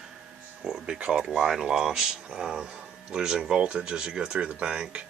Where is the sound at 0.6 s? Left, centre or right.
Centre.